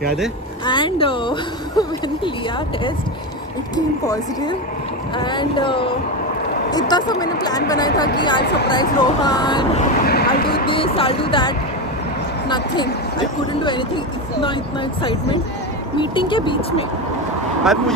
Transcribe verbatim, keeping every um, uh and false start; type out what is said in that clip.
याद है? And मैंने लिया test, it came positive and इतना सा मैंने प्लान बनाया था कि I surprise Rohan, I do this, I do that, nothing, I couldn't do anything. इतना इतना एक्साइटमेंट मीटिंग के बीच में। आज मुझे।